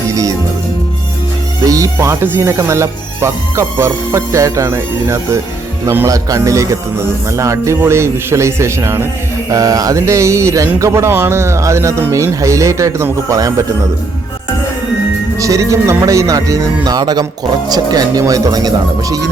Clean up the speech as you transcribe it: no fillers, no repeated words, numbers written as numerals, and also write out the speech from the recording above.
Feel ചെയ്യുന്നത്. ഈ പാട്ട് സീനൊക്കെ നല്ല പക്ക പെർഫെക്റ്റ് ആയിട്ടാണ് ഇതിനകത്ത് നമ്മളെ കണ്ണിലേക്ക് എത്തുന്നത്. നല്ല അടിപൊളി വിഷ്വലൈസേഷനാണ്. അതിന്റെ ഈ രംഗപടമാണ് അതിനകത്ത് മെയിൻ ഹൈലൈറ്റായിട്ട് നമുക്ക് പറയാൻ പറ്റുന്നത്. ശരിക്കും നമ്മുടെ ഈ നാട്ടിൽ നിന്ന് നാടകം കുറച്ചൊക്കെ അന്യമായി തുടങ്ങിയതാണ്. പക്ഷേ ഈ